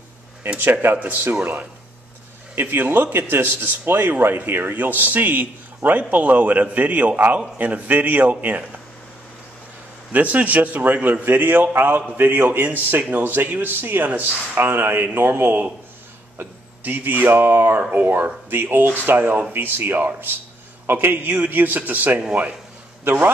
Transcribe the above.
And check out the sewer line. If you look at this display right here, you'll see right below it a video out and a video in. This is just a regular video out, video in signals that you would see on a normal DVR or the old style VCRs. Okay, you would use it the same way. The